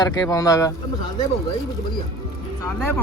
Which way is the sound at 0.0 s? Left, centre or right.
Centre.